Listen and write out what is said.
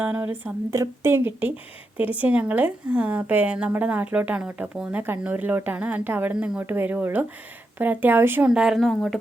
ഒരു സംതൃപ്തിയും കിട്ടി. തിരിച്ച് ഞങ്ങൾ നമ്മുടെ നാട്ടിലോട്ടാണ് കേട്ടോ പോകുന്നത്, കണ്ണൂരിലോട്ടാണ്. എന്നിട്ട് അവിടെ നിന്ന് ഇങ്ങോട്ട് വരുവുള്ളൂ. അപ്പോൾ ഒരു അത്യാവശ്യം ഉണ്ടായിരുന്നു അങ്ങോട്ട്.